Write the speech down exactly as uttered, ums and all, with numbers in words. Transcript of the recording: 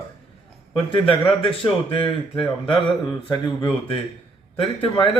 पण ते नगराध्यक्ष होते, इथले आमदारसाठी उभे होते, तरी ते मायनस.